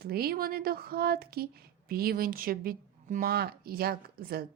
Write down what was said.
Вони до хатки, півень чобітьма як.